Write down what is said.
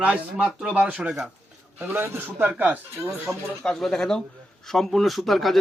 Price মাত্র 1200 টাকা। এগুলো কিন্তু সুতার কাজ, এগুলো সম্পূর্ণ কাজগুলো দেখা দাও, সম্পূর্ণ সুতার কাজ।